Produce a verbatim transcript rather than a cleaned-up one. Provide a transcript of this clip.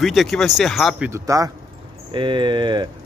O vídeo aqui vai ser rápido, tá? É...